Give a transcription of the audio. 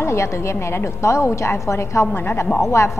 Là do tựa game này đã được tối ưu cho iPhone hay không mà nó đã bỏ qua.